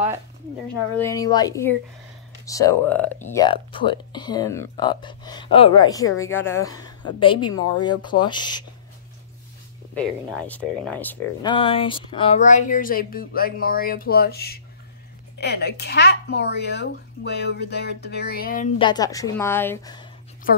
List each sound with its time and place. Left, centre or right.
0.9 s speech: centre
3.3 s speech: centre
7.5 s speech: left
8.0 s speech: centre
10.3 s speech: centre
11.5 s speech: centre
18.8 s speech: centre